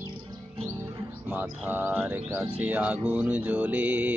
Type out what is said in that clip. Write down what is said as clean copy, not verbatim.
মাথার কাছে আগুন জ্বলে।